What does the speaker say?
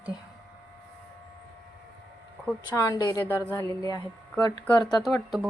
खूप छान डेरेदार झालेले आहेत. कट करतात वाटतं.